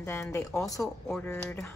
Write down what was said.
And then they also ordered